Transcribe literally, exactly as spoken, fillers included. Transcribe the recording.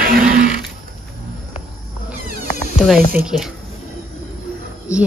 तो गाइस देखिए ये।